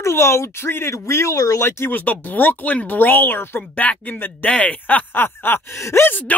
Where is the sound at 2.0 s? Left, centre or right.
Left.